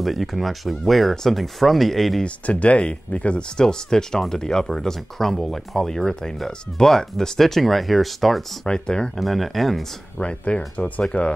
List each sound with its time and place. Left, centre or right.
0.0 s speech: centre
2.2 s speech: left
3.5 s speech: centre
8.6 s speech: left
9.1 s speech: centre
10.1 s speech: left